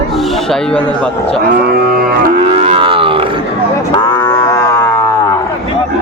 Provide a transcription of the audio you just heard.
শাহিওয়ালের বাচ্চা।